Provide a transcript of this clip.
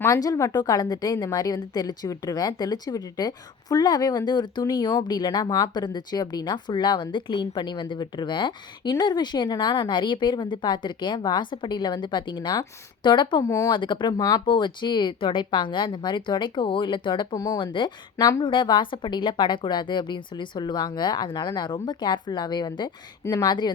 மஞ்சள் மட்டும் கலந்துட்டு இந்த மாதிரி வந்து தெளித்து விட்டுருவேன். தெளித்து விட்டுட்டு ஃபுல்லாகவே வந்து ஒரு துணியோ அப்படி இல்லைனா மாப்பு இருந்துச்சு அப்படின்னா ஃபுல்லாக வந்து க்ளீன் பண்ணி வந்து விட்டுருவேன். இன்னொரு விஷயம் என்னென்னா, நான் நிறைய பேர் வந்து பார்த்துருக்கேன், வாசப்படியில் வந்து பார்த்திங்கன்னா தொடப்பமோ அதுக்கப்புறம் மாப்போ வச்சு துடைப்பாங்க. அந்த மாதிரி துடைக்கவோ இல்லை தொடப்பமோ வந்து நம்மளோட வாசப்படியில் படக்கூடாது அப்படின்னு சொல்லி சொல்லுவாங்க. அதனால நான் ரொம்ப கேர்ஃபுல்லாகவே வந்து இந்த மாதிரி.